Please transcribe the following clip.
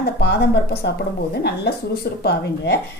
அந்த பாதாம் பருப்பை சாப்பிடும்போது நல்லா சுறுசுறுப்பாவீங்க.